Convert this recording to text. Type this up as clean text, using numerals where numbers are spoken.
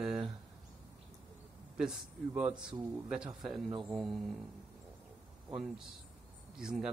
Bis über zu Wetterveränderungen und diesen